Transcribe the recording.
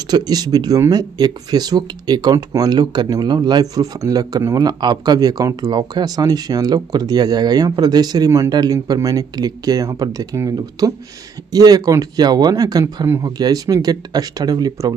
तो इस वीडियो में एक फेसबुक अकाउंट को अनलॉक करने वाला हूँ, live proof unlock करने वाला। आपका भी अकाउंट लॉक है, आसानी से अनलॉक कर दिया जाएगा। यहाँ पर जैसे रिमाइंडर लिंक पर मैंने क्लिक किया, यहाँ पर देखेंगे दोस्तों ये अकाउंट क्या हुआ ना, कंफर्म हो गया। इसमें गेट स्टार्टेड वाली प्रॉब्लम।